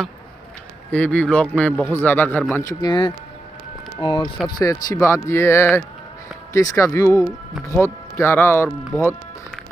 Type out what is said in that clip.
ये भी ब्लॉक में बहुत ज़्यादा घर बन चुके हैं। और सबसे अच्छी बात यह है कि इसका व्यू बहुत प्यारा और बहुत।